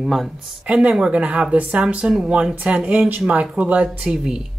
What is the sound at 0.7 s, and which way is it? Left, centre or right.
Speech, centre.